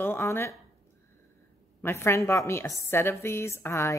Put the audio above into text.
On it. My friend bought me a set of these. I